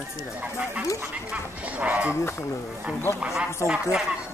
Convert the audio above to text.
C'est mieux sur le bord, je suis plus en hauteur.